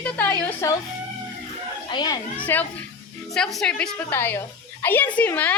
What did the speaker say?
Dito tayo, self-service po tayo. Ayan si Ma.